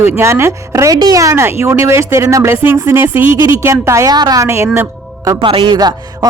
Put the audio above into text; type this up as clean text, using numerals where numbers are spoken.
ഞാൻ റെഡിയാണ്, യൂണിവേഴ്സ് തരുന്ന ബ്ലെസ്സിങ്സിനെ സ്വീകരിക്കാൻ തയ്യാറാണ് എന്ന് പറയുക.